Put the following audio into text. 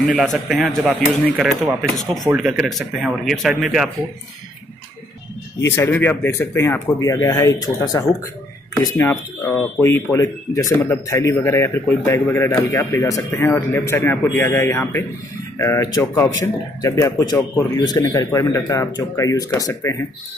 ला सकते हैं। जब आप यूज़ नहीं कर रहे तो वापस इसको फोल्ड करके रख सकते हैं। और ये साइड में भी आप देख सकते हैं, आपको दिया गया है एक छोटा सा हुक, जिसमें आप कोई पॉली जैसे मतलब थैली वगैरह या फिर कोई बैग वगैरह डाल के आप ले जा सकते हैं। और लेफ्ट साइड में आपको दिया गया है यहाँ पे चौक का ऑप्शन। जब भी आपको चौक को यूज़ करने का रिक्वायरमेंट रहता है आप चौक का यूज़ कर सकते हैं।